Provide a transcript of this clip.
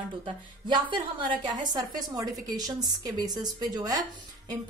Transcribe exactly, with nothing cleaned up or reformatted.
होता है, या फिर हमारा क्या है, सरफेस मॉडिफिकेशंस के बेसिस पे जो है।